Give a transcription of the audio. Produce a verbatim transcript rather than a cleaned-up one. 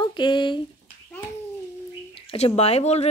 Okay. अच्छा bye बोल रहे।